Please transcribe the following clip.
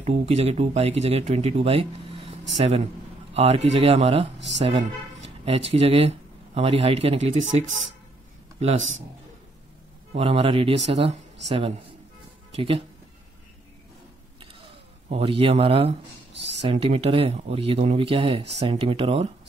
2 की जगह 2, पाई की जगह 22/7, आर की जगह हमारा 7, एच की जगह हमारी हाइट क्या निकली थी 6 प्लस और हमारा रेडियस क्या था 7, ठीक है। और ये हमारा सेंटीमीटर है और ये दोनों भी क्या है सेंटीमीटर और।